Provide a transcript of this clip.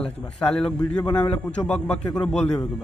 बा। साले लोग वीडियो बनावेला कुछो बक बक केकरो बोल देवे के बा।